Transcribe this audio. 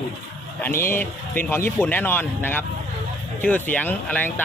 อันนี้เป็นของญี่ปุ่นแน่นอนนะครับ ชื่อเสียงอะไรต่าง